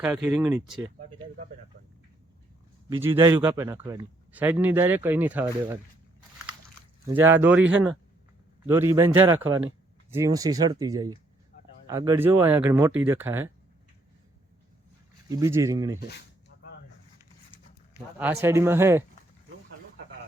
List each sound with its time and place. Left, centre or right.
0.0 s speech: centre
0.9 s speech: right
2.9 s a man's voice: centre
7.3 s a man's voice: centre
15.3 s a man's voice: centre
17.5 s a sound: centre
17.9 s a man's voice: centre